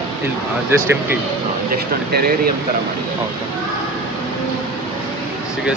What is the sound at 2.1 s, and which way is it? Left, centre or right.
Speech, right.